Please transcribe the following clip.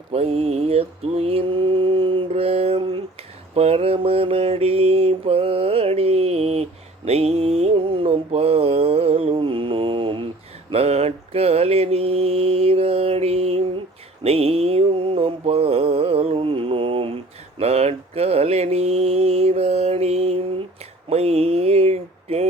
பையத்துயின்ற பரமனடி பாடி நெய்யுண்ணும் பாலுண்ணும் நாட்காலே நீராடி நெய்யுண்ணும் பாலுண்ணும் நாட்காலே நீராடி மையிட்டு.